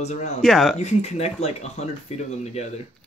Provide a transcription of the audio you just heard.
Around. Yeah. You can connect like 100 feet of them together.